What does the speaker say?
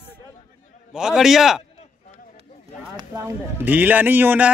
बहुत बढ़िया, ढीला नहीं होना।